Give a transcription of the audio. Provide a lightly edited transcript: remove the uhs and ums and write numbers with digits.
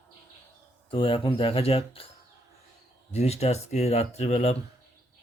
তো এখন দেখা যাক জিনিসটা আজকে রাত্রিবেলা।